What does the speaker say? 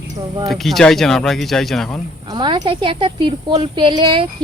তো কি চাইছেন আপনারা, কি চাইছেন এখন? আমরা চাইছি একটা তিরপল পেলে।